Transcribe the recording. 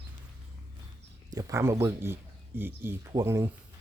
เดี๋ยวพามาเบิ่งอีกพวงหนึ่ง